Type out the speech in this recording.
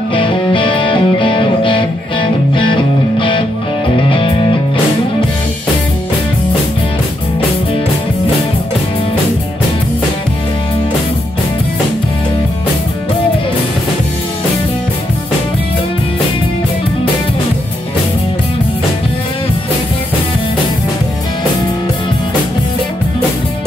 (no speech)